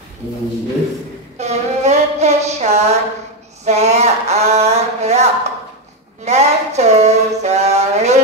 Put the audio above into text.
In this In the picture, there are rocks. Nursery.